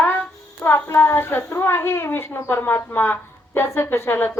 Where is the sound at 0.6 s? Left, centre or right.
Left.